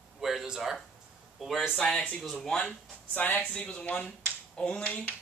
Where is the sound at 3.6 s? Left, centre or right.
Left.